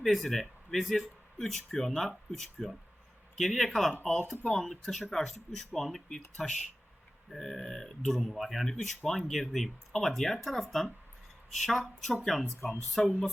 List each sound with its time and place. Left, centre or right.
0.0 s speech: centre
12.5 s speech: left